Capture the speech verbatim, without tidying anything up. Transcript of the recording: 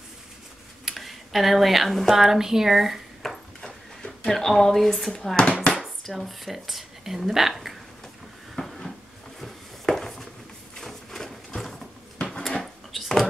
And I lay it on the bottom here, and all these supplies still fit in the back. Just load